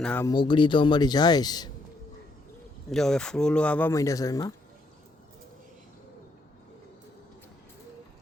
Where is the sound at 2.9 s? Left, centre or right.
Centre.